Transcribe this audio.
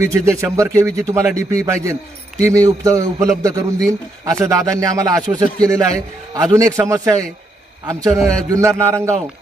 जे 100 kVची तुम्हाला DP पाहिजे ती मी उपलब्ध करून देईन असं दादांनी आम्हाला आश्वासित केलेलं आहे. अजून एक समस्या आहे आमचं जुन्नर नारायणगाव.